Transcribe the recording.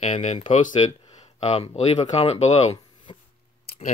and then post it, leave a comment below.